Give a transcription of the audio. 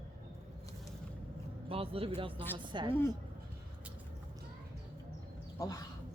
Bazıları biraz daha sert. Allah.